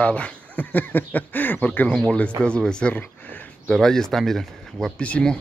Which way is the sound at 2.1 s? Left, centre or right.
Left.